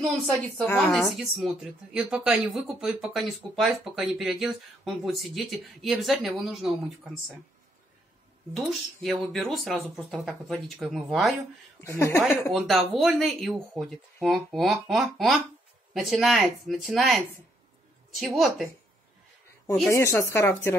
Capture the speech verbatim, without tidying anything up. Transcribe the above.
Ну, он садится в ванной и А. сидит, смотрит. И вот пока не выкупает, пока не скупаюсь, пока не переоделась, он будет сидеть. И обязательно его нужно умыть в конце. Душ, я его беру сразу, просто вот так вот водичкой умываю, умываю. Он довольный и уходит. О, о, о, о! Начинается, начинается. Чего ты? И Ой, конечно, с характером.